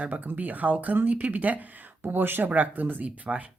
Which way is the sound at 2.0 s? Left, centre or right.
Right.